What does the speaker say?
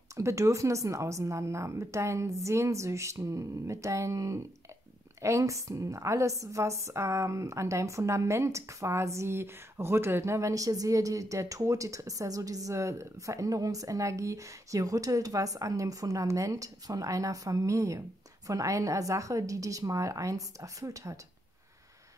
Bedürfnissen auseinander, mit deinen Sehnsüchten, mit deinen Ängsten, alles, was an deinem Fundament quasi rüttelt. Ne? Wenn ich hier sehe, der Tod, die ist ja so diese Veränderungsenergie, hier rüttelt was an dem Fundament von einer Familie, von einer Sache, die dich mal einst erfüllt hat.